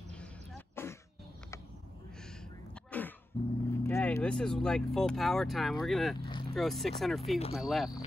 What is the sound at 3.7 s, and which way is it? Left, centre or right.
Speech, centre.